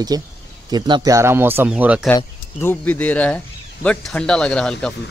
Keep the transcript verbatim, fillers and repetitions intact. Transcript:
देखिए कितना प्यारा मौसम हो रखा है, धूप भी दे रहा है बट ठंडा लग रहा है हल्का फुल्का।